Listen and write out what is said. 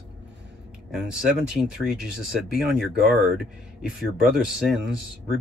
And in 17:3, Jesus said, "Be on your guard. If your brother sins,